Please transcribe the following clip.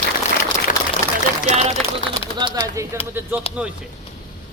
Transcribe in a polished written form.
তাদের চেহারা দেখলে যেন বোঝা যায় যে এটার মধ্যে যত্ন হয়েছে।